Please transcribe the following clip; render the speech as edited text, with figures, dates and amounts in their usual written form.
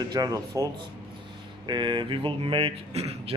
General faults. We will make.